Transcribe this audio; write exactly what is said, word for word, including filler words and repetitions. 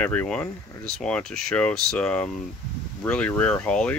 Everyone, I just wanted to show some really rare hollies.